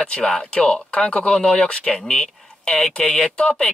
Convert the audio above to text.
たちは今日、韓国語能力試験に AKA TOPIK。